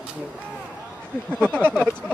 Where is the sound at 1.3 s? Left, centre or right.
Centre.